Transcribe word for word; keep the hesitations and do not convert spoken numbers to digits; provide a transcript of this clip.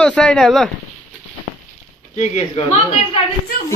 साइना ल। के गेस गर्नु? म गेस गरिदिन्छु।